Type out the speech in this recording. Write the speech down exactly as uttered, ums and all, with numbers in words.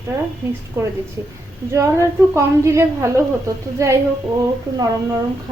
Mixed করে দিচ্ছি। জল একটু কম দিলে ভালো হতো, তো যাই হোক, ও একটু নরম নরম।